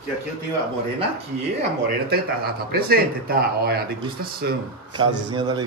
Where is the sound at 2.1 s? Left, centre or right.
Right.